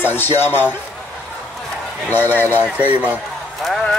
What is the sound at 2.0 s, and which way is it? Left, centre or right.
Speech, left.